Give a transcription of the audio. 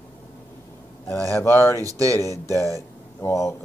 And I have already stated that, well,